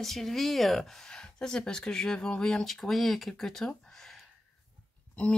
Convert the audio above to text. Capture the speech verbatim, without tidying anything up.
Sylvie, euh, ça c'est parce que je lui avais envoyé un petit courrier il y a quelques temps. Mais